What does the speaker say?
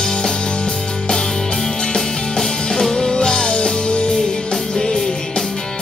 Oh, I awake the day.